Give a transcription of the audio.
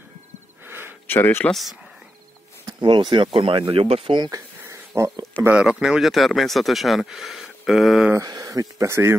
Cserés lesz. Valószínűleg akkor már egy nagyobbat fogunk belerakni, ugye természetesen. Mit beszéljünk?